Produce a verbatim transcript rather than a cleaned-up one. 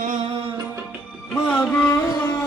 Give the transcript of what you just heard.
মাগো।